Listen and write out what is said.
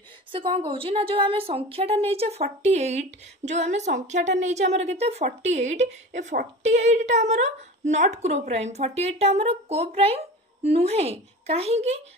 ସେ କ'ଣ କହୁଛି ନା, ଯେଉଁ ଆମେ ସଂଖ୍ୟାଟା ନେଇଛେ 48, ଯେଉଁ ଆମେ ସଂଖ୍ୟାଟା ନେଇଛେ ଆମର କେତେ? 48। ଏ 48ଟା ଆମର not co Prime. 48ଟା ଆମର କୋ ପ୍ରାଇମ୍ ନୁହେଁ। କାହିଁକି?